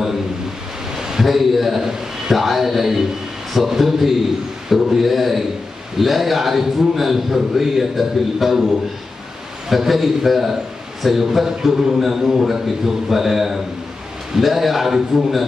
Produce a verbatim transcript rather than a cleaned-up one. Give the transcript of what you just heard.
هيا تعالي صدقي رؤياي. لا يعرفون الحرية في البوح، فكيف سيقدرون نورك في الظلام؟ لا يعرفون.